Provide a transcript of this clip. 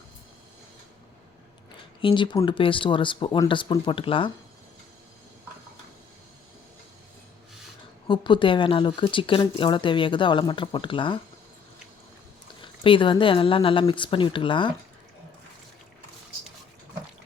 இஞ்சி பூண்டு paste 1.5 spoon போட்டுக்கலாம். உப்பு தேவையான அளவுக்கு, சிக்கனுக்கு எவ்வளோ தேவையாகுதோ அவ்வளோ மட்டும் போட்டுக்கலாம். இப்போ இது வந்து நல்லா நல்லா மிக்ஸ் பண்ணி விட்டுக்கலாம்.